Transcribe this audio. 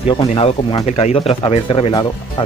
Sido condenado como un ángel caído tras haberse rebelado a